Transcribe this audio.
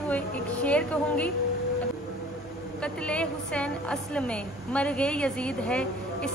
हुए एक शेर कहूँगी। कत्ले हुसैन असल में मर्गे यजीद है, इस।